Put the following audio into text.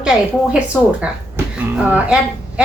ใจผู้เฮ็ดสูตรค่ะ แอด